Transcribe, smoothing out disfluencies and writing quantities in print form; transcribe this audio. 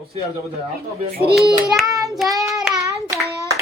હોશિયાર છે બધા. આ તો બેન. શ્રી રામ જય રામ જય.